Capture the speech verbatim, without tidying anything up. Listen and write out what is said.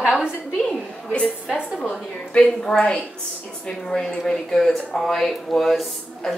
How has it been with this festival here? Been great. It's been really, really good. I was a